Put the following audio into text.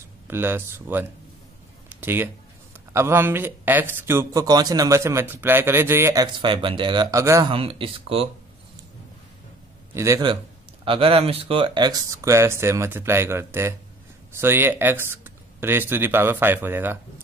plus 1, ठीक है। अब हम x cube को कौन से नंबर से मल्टीप्लाई करें जो ये x5 बन जाएगा। अगर हम इसको, ये देख रहे हो, अगर हम इसको x square से मल्टीप्लाई करते हैं सो ये x raise to the power 5 हो जाएगा।